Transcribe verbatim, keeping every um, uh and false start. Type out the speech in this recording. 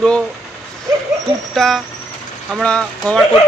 পুরো ট্যুরটা আমরা কভার করতে।